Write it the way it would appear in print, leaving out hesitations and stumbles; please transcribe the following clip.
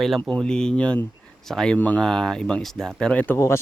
Okay lang po hulihin yun. Saka yung mga ibang isda. Pero ito po kasi.